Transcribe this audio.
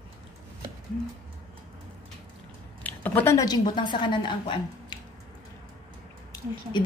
Pagbutang daw jing butang sa kanan ang kuan.